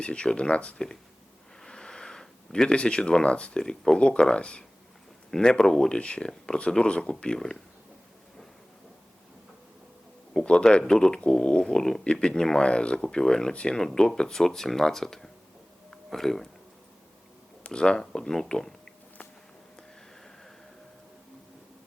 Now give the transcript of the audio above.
2011 рік. 2012 рік. Павло Карась, не проводячи процедуру закупівель, укладає додаткову угоду і піднімає закупівельну ціну до 517 гривень за одну тонну.